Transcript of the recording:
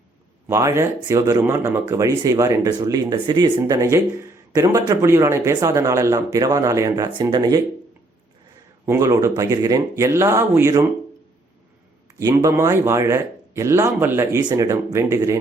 வாழ சிவபெருமான் நமக்கு வழி செய்வார் என்று சொல்லி இந்த சிறிய சிந்தனையை, பெரும்பற்ற புலியூரானை பேசாத நாளெல்லாம் பிறவா நாளே என்ற சிந்தனையை உங்களோடு பகிர்கிறேன். எல்லா உயிரும் இன்பமாய் வாழ எல்லாம் வல்ல ஈசனிடம் வேண்டுகிறேன்.